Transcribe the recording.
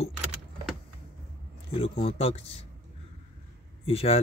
ديرو contact يشعل.